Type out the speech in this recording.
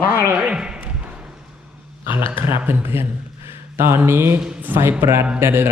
เลย เอาละครับเพื่อนๆ ตอนนี้ไฟประ